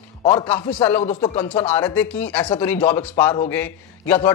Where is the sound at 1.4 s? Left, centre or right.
Centre.